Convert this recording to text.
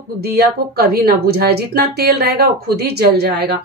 दिया को कभी ना बुझाए, जितना तेल रहेगा वो खुद ही जल जाएगा।